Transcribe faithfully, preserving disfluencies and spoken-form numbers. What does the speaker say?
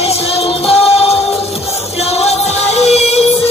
成功，让我再一次。